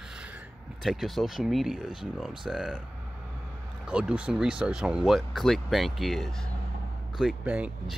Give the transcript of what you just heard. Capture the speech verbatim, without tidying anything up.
Take your social medias, you know what I'm saying? Go do some research on what ClickBank is. ClickBank,